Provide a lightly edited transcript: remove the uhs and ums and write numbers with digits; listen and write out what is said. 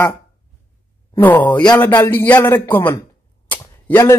Non, Yàlla daal li Yàlla rek ko man Yàlla.